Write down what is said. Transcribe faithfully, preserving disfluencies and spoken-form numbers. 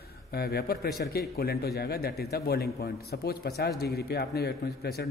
Vapour pressure के equivalent हो जाएगा, that is the boiling point. Suppose पचास डिग्री पे आपने वेपर प्रेशर।